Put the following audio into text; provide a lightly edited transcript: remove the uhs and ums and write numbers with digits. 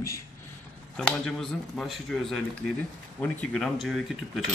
Tabancamızın başlıca özellikleri 12 gram CO2 tüple çalışıyor.